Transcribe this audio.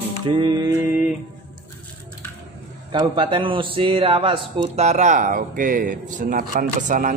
Di Kabupaten Musi Rawas Utara. Oke, senapan pesanan.